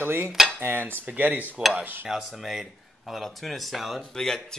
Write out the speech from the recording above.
Chili and spaghetti squash. I also made a little tuna salad. We got